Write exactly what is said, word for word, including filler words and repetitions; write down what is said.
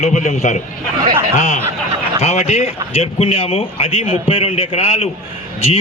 లోపల దొంగతారు. కాబట్టి జరుపుకున్నాము. అది ముప్పై రెండు ఎకరాలు. జీ.